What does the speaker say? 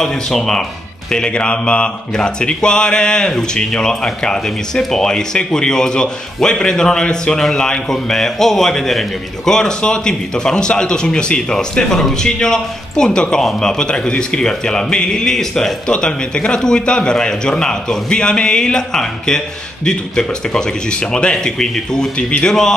Insomma, Telegram, grazie di cuore, Lucignolo Academy. Se poi sei curioso, vuoi prendere una lezione online con me o vuoi vedere il mio videocorso, ti invito a fare un salto sul mio sito stefanolucignolo.com. Potrai così iscriverti alla mailing list, è totalmente gratuita, verrai aggiornato via mail anche di tutte queste cose che ci siamo detti, quindi tutti i video nuovi.